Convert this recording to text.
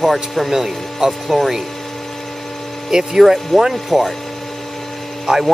Parts per million of chlorine. If you're at 1 part, I